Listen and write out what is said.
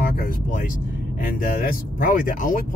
Tacos place, and that's probably the only